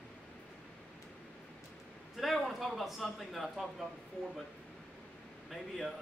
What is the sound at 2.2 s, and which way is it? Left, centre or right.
A man's voice, centre.